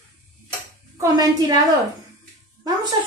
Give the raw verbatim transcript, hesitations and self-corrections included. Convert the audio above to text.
Con ventilador. Vamos a